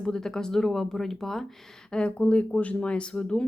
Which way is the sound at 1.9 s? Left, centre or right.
Centre.